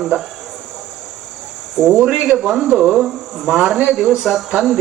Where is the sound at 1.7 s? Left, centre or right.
Centre.